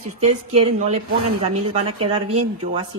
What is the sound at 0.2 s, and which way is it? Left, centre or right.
A woman's voice, centre.